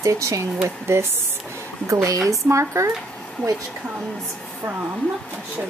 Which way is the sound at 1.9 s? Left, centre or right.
Right.